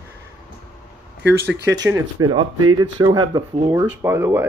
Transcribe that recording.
Here's the kitchen. It's been updated. So have the floors, by the way.